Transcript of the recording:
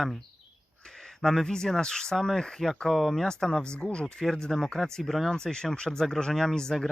Mamy wizję nas samych jako miasta na wzgórzu, twierdzy demokracji broniącej się przed zagrożeniami z